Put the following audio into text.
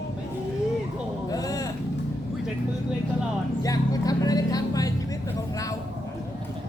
ไม่มีโถ เออ เป็นมือตัวเองตลอด อยากมาทำอะไรก็ทำไปชีวิตเป็นของเรา